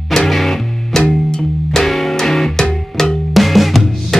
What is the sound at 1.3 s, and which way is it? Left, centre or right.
Music, centre.